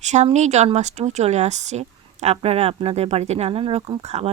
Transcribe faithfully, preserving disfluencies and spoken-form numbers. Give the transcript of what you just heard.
সামনেই জন্মাষ্টমী চলে আসছে, আপনারা আপনাদের বাড়িতে নানান রকম খাবার।